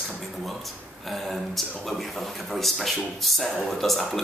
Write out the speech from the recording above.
Company in the world, and although we have a very special cell that does Apple.